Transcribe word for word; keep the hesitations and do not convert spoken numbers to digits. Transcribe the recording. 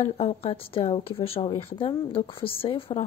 الأوقات تاعو كيفاش راهو يخدم. دوك في الصيف. راه.